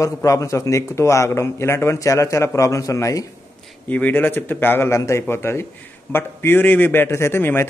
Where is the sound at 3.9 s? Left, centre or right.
Left.